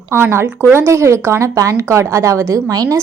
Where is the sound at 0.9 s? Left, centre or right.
Right.